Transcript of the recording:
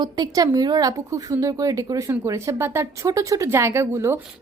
প্রত্যেকটা মিরর আপু খুব সুন্দর করে ডেকোরেশন করেছে, বা তার ছোট ছোট জায়গাগুলো।